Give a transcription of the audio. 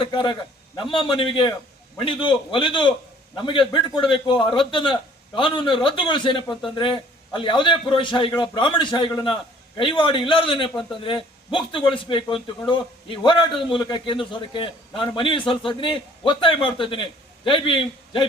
ಸರ್ಕಾರ ನಮ್ಮ ಮನವಿಗೆ ಮಣಿದು ಒಲಿದು ನಮಗೆ ಬಿಟ್ಟು ಕೊಡಬೇಕು. ಆ ರದ್ದನ್ನ ಕಾನೂನು ರದ್ದುಗೊಳಿಸಿ ಏನಪ್ಪ ಅಂತಂದ್ರೆ ಅಲ್ಲಿ ಯಾವುದೇ ಪುರೋಶಾಹಿಗಳ ಬ್ರಾಹ್ಮಣಶಾಹಿಗಳನ್ನ ಕೈವಾಡಿ ಇಲ್ಲಾರ್ದೇನಪ್ಪ ಅಂತಂದ್ರೆ ಮುಕ್ತಗೊಳಿಸಬೇಕು ಅಂತಕೊಂಡು ಈ ಹೋರಾಟದ ಮೂಲಕ ಕೇಂದ್ರ ಸರ್ಕಾರಕ್ಕೆ ನಾನು ಮನವಿ ಸಲ್ಲಿಸ್ತಾ ಇದ್ದೀನಿ, ಒತ್ತಾಯ ಮಾಡ್ತಾ ಇದ್ದೀನಿ. ಜೈ ಭೀಮ್, ಜೈ.